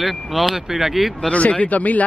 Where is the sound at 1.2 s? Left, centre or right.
Left.